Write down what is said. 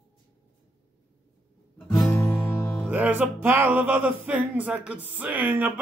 There's a pile of other things I could sing about.